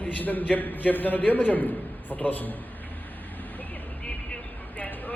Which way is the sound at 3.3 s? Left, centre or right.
Left.